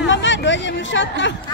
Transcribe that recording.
Maj maj duav ces mus so tau.